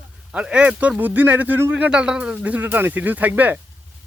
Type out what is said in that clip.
আর এ তোর বুদ্ধি নাই রে, তুই এরকম করে কেন ডালটা লিচুটা টানিস? লিচু থাকবে?